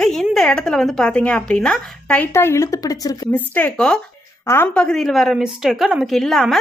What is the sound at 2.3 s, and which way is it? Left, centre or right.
Speech, left.